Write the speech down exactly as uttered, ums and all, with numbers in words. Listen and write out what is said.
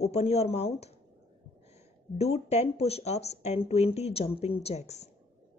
Open your mouth. Do ten push-ups and twenty jumping jacks.